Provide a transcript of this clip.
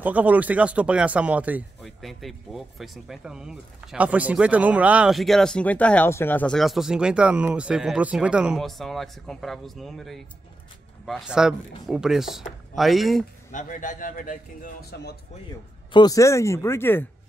Qual que é o valor que você gastou pra ganhar essa moto aí? 80 e pouco, foi 50 números. Tinha Ah, foi 50 números? Ah, eu achei que era 50 reais que você gastou. Você gastou 50 números, você comprou 50 números. Tinha uma promoção lá que você comprava os números e baixava o preço. Aí... Na verdade, quem ganhou essa moto foi eu. Foi você, neguinho? Por quê?